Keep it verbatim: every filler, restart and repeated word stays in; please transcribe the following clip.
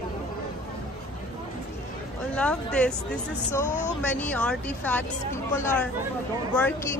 I love this. This is so many artifacts. People are working.